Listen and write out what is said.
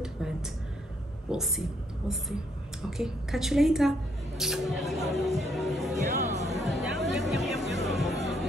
But we'll see. We'll see. Okay, catch you later.